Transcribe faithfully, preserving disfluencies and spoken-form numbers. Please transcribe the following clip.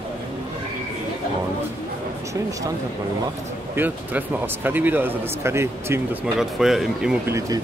Und einen schönen Stand hat man gemacht. Hier treffen wir auch Skadi wieder, also das Skadi-Team, das wir gerade vorher im E-Mobility